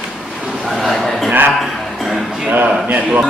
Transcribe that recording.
นะ เออเนี่ยตัว